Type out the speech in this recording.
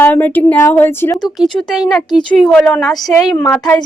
Biometric নেওয়া হয়েছিল, কিন্তু কিছুতেই না কিছুই হলো না। সেই মাথায়।